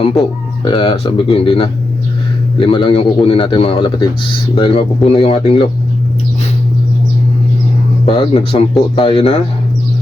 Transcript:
10. Kaya sabi ko hindi na. Lima lang yung kukunin natin, mga kalapatids. Dahil mapupuno yung ating loft. Pag nagsampo tayo na.